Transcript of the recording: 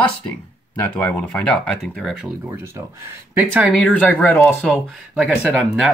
Costing. Not do I want to find out. I think they're absolutely gorgeous, though. Big Time Eaters I've read also. Like I said, I'm not